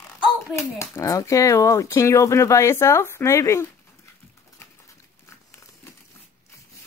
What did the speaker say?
Open it. Okay, well, can you open it by yourself, maybe?